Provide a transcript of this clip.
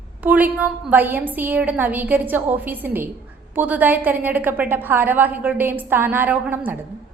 പുളിങ്ങോം YMCAയുടെ നവീകരിച്ച ഓഫീസിന്റെയും പുതുതായി തെരഞ്ഞെടുക്കപ്പെട്ട ഭാരവാഹികളുടെയും സ്ഥാനാരോഹണം നടന്നു.